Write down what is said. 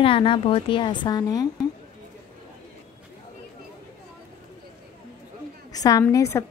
आना बहुत ही आसान है। सामने सब